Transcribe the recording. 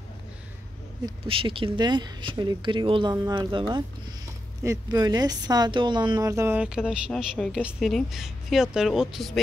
Evet, bu şekilde şöyle gri olanlar da var. Evet, böyle sade olanlar da var arkadaşlar. Şöyle göstereyim. Fiyatları 35.